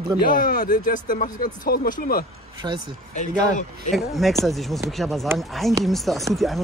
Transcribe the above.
Drin war. Ja, der macht das Ganze tausendmal schlimmer. Scheiße. Ey, egal. Max, also ich muss wirklich aber sagen, eigentlich müsste Asuti einfach